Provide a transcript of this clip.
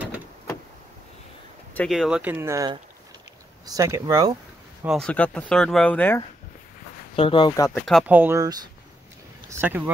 Taking a look in the second row. We also got the third row there. Third row got the cup holders. Second row.